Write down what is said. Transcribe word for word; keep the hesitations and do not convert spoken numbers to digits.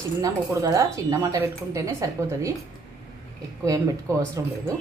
చిన్న మూకుడు కదా, చిన్న మంట పెట్టుకుంటేనే సరిపోతుంది, ఎక్కువ ఏం పెట్టుకో అవసరం లేదు.